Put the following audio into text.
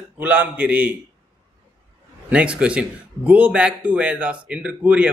Gulamgiri. Next question, go back to Vedas என்று கூறிய